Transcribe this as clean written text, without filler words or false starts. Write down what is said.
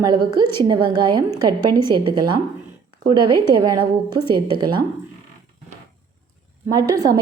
அளவுக்கு சின்ன வெங்காயம் கட் பண்ணி சேர்த்துக்கலாம். கூடவே தேவையான உப்பு சேர்த்துக்கலாம். மட்டன்.